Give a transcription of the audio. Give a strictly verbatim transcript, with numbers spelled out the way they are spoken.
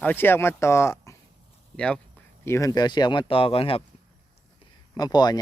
เอาเชือกมาต่อ เดี๋ยวพี่เพิ่นไปเอาเชือกมาต่อก่อนครับ มาพอ